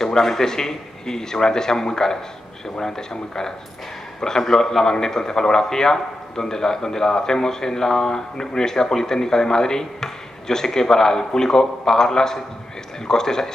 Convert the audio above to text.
Seguramente sí, y seguramente sean muy caras. Seguramente sean muy caras. Por ejemplo, la magnetoencefalografía, donde la hacemos en la Universidad Politécnica de Madrid, yo sé que para el público pagarlas, el coste es